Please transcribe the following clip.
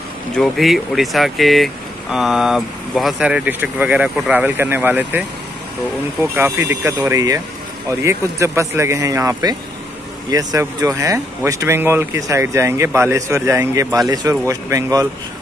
जो भी उड़ीसा के बहुत सारे डिस्ट्रिक्ट वगैरह को ट्रैवल करने वाले थे तो उनको काफ़ी दिक्कत हो रही है। और ये कुछ जब बस लगे हैं यहाँ पे, ये सब जो है वेस्ट बंगाल की साइड जाएंगे, बालेश्वर जाएंगे, बालेश्वर वेस्ट बंगाल।